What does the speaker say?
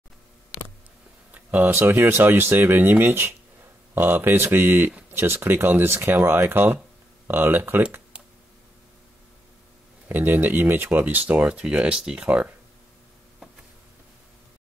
So here's how you save an image. Basically, just click on this camera icon, left click, and then the image will be stored to your SD card.